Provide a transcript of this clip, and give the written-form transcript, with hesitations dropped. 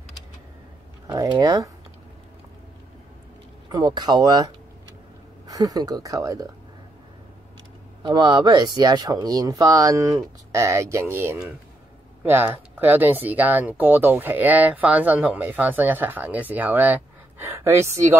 係啊，咁我扣啦，個扣喺度。咁啊，不如試下重現翻仍然咩啊？佢有段時間過渡期咧，翻新同未翻新一齊行嘅時候咧，佢試過。